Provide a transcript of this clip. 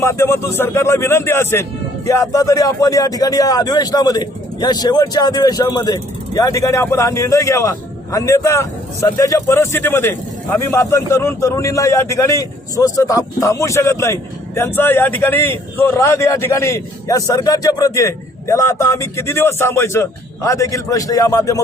माध्यमातून सरकारला विनंती असेल की आता तरी आपण या ठिकाणी या अधिवेशनामध्ये, या शेवटच्या अधिवेशनामध्ये या ठिकाणी आपण हा निर्णय घ्यावा. अन्यथा सध्याच्या परिस्थितीमध्ये आम्ही मातंग तरुण तरुणींना या ठिकाणी स्वस्थ थांबू शकत नाही. त्यांचा या ठिकाणी जो राग या ठिकाणी या सरकारच्या प्रती आहे, त्याला आता आम्ही किती दिवस थांबायचं, हा देखील प्रश्न या माध्यमातून.